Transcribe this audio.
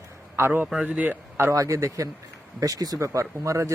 আরও আপনারা যদি আরও আগে দেখেন বেশ কিছু ব্যাপার, উমাররা।